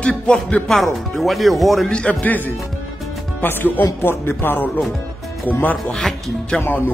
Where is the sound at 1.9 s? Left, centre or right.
Centre.